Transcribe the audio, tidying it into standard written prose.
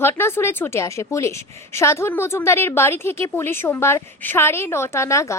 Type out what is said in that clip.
ঘটনাস্থলে ছুটে আসে পুলিশ। সাধন মজুমদারের বাড়ি থেকে পুলিশ সোমবার 9:30 নাগাদ।